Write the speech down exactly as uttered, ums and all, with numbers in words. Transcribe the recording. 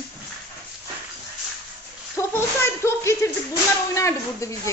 Top olsaydı top getirdik. Bunlar oynardı burada bize.